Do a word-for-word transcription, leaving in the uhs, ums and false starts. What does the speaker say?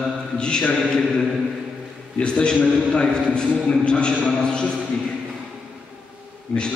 Dzisiaj, kiedy jesteśmy tutaj w tym smutnym czasie dla nas wszystkich, myślę,